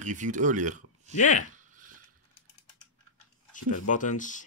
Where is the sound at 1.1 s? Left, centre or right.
Centre.